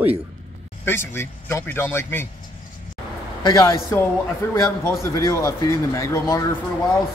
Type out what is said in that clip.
You. Basically, don't be dumb like me. Hey guys, so I figured we haven't posted a video of feeding the mangrove monitor for a while,